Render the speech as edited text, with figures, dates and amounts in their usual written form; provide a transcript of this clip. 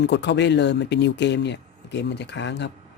กดเข้าไปได้เลย มันเป็น new game เนี่ย เกมมันจะค้างครับ